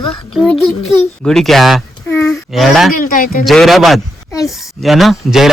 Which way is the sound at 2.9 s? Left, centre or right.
Left.